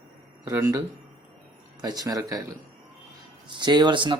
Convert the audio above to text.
2 పచ్చిమిరపకాయలు. చేయవలసిన.